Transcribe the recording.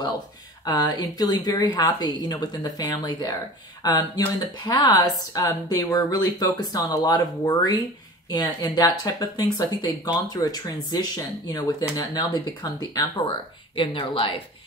12th, and feeling very happy, you know, within the family there. You know, in the past, they were really focused on a lot of worry and that type of thing. So I think they've gone through a transition, you know, within that. Now they've become the emperor in their life.